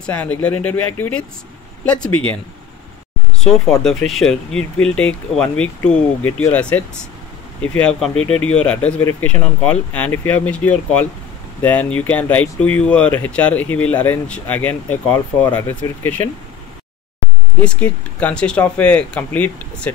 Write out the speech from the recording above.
And regular interview activities. Let's begin. So for the fresher, it will take 1 week to get your assets if you have completed your address verification on call, and if you have missed your call, then you can write to your HR. He will arrange again a call for address verification. This kit consists of a complete set.